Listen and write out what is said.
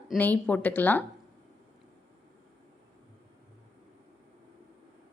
நெய் போட்டுக்கலாம்.